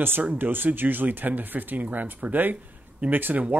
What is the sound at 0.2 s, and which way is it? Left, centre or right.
Speech, right.